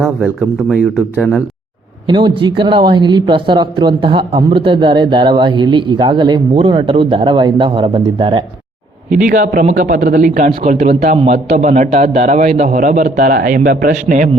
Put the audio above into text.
Welcome to my YouTube channel. ಇನ್ನು ಜೀ ಕನ್ನಡ ವಾಹಿನಿಯಲ್ಲಿ ಪ್ರಸಾರ ಆಗ್ತಿರುವಂತಹ ಅಮೃತಧಾರೆ ಧಾರಾವಾಹಿಯಲ್ಲಿ ಈಗಾಗಲೇ ಮೂರು ನಟರು ಧಾರಾವಾಹಿಯಿಂದ ಹೊರಬಂದಿದ್ದಾರೆ. ಇದೀಗ ಪ್ರಮುಖ ಪಾತ್ರದಲ್ಲಿ ಕಾಣಿಸಿಕೊಳ್ತಿರುವಂತಹ ಮತ್ತೊಬ್ಬ ನಟ ಧಾರಾವಾಹಿಯಿಂದ ಹೊರಬರ್ತಾರಾ ಎಂಬ ಪ್ರಶ್ನೆ.